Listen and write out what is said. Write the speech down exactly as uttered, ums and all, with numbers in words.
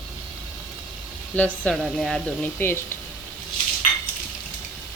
લસણ અને આદુની પેસ્ટ.